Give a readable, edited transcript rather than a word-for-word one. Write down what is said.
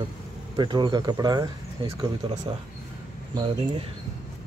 Petrol का कपड़ा है, इसको भी थोड़ा सा मार देंगे।